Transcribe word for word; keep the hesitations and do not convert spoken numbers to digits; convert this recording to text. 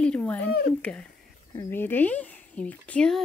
Little one, here we go. Ready? Here we go.